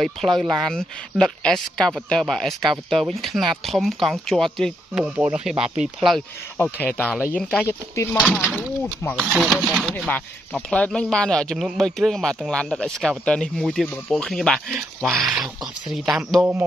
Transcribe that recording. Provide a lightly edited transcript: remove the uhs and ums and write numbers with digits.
ផ្លូវឡានដឹក excavator បាទ excavator វិញខ្នាតធំកង់ជាប់ទៀតបងប្អូនគ្នាបាទពីរផ្លូវ។ OK តើឥឡូវយើងកាយទឹកទៀតមកបាទអូមកជួបបងប្អូនគ្នាបាទមួយផ្លែតមិញបានចំនួន3គ្រឿងបាទទាំងឡានដឹក excavator នេះមួយទៀតបងប្អូនគ្នាបាទវ៉ាវកប់ស្រីតាមដងមក។